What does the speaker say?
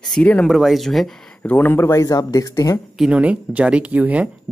Serial number wise जो है, roll number wise आप देखते हैं कि इन्होंने जारी किए हुए हैं।